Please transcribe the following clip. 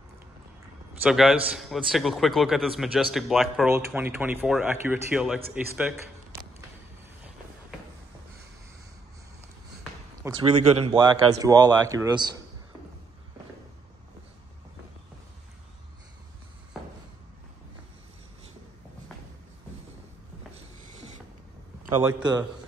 What's up, guys? Let's take a quick look at this majestic Black Pearl 2024 Acura TLX A-Spec. Looks really good in black, as do all Acuras. I like the